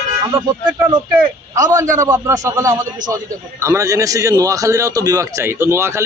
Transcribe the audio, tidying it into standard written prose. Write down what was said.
আমরা প্রত্যেকটা লোককে আহ্বান জানাবো, আপনারা সকলে আমাদেরকে সহযোগিতা করবেন। আমরা জেনেছি যে নোয়াখালীরাও তো বিভাগ চাই, তো নোয়াখালী।